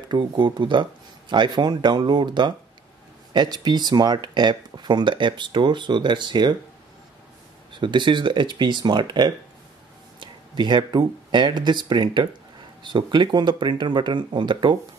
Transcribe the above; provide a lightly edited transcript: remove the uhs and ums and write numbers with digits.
To go to the iPhone, download the HP Smart app from the App Store. So that's here. So this is the HP Smart app. We have to add this printer. So click on the printer button on the top.